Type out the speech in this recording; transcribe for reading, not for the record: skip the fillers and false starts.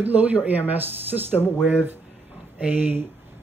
Load your AMS system with a